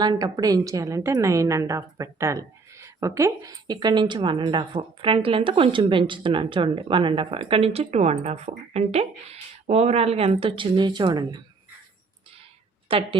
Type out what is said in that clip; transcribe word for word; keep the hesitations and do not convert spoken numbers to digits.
అలాంటప్పుడు ఏం చేయాలంటే nine and half పెట్టాలి. ఓకే, ఇక్కడ నుంచి one and half, front length కొంచెం పెంచుతున్నాను చూడండి, one and half, ఇక్కడ నుంచి two and half, అంటే ఓవరాల్గా ఎంత వచ్చింది చూడండి, థర్టీ.